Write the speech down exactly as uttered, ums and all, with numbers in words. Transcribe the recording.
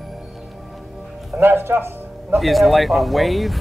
And that's just Is light a wave?